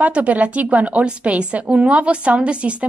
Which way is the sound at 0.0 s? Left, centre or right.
Right.